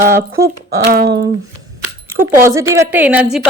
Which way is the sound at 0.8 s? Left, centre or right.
Right.